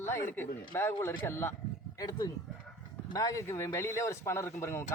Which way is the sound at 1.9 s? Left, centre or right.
Left.